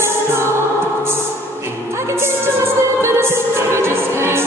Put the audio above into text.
I can get to my slip, but it's just can't.